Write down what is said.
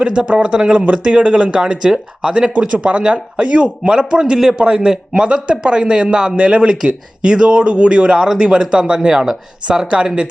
വിരുദ്ധ പ്രവർത്തനങ്ങളും വൃത്തികേടുകളും കാണിച്ച് അതിനെക്കുറിച്ച് പറഞ്ഞാൽ അയ്യോ മലപ്പുറം ജില്ലയെ പറയുന്നേ, മതത്തെ പറയുന്നേ എന്ന ആ നിലവിളിക്ക് ഇതോടുകൂടി ഒരു അറുതി വരുത്താൻ തന്നെയാണ് സർക്കാരിന്റെ.